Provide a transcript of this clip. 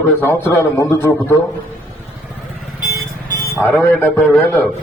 సంవత్సరాల ముందు చూపుతూ 60-70 వేలు.